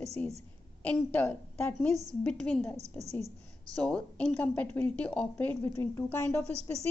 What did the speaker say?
Species. Inter, that means between the species. So incompatibility operate between two kind of species.